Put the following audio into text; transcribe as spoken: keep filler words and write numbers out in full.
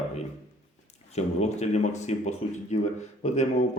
В цьому розділі Максим, по суті діла, веде мову.